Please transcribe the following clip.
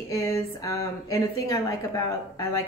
Is and the thing I like